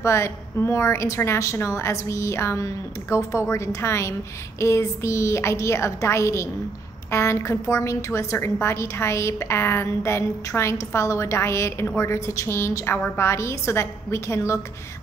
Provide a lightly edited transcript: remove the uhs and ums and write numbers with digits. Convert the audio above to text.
But more international as we go forward in time, is the idea of dieting and conforming to a certain body type and then trying to follow a diet in order to change our body so that we can look